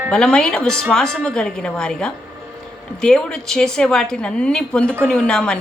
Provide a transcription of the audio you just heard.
బలమైన విశ్వాసము కలిగిన వారిగా దేవుడు చేసే వాటిని అన్నీ పొందుకొని ఉన్నామని.